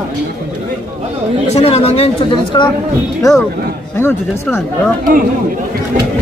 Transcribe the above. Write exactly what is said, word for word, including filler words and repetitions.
ನಾನು ಹಂಗೆ ಒಂಚೂರು ಜಡಿಸ್ಕೊಳ, ಹಂಗೆ ಒಂಚೂರು ಜಡಿಸ್ಕೊಳ.